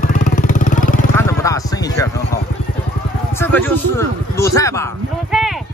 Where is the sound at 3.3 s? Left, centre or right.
Centre.